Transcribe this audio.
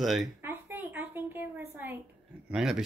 Say? I think it was like. May not be.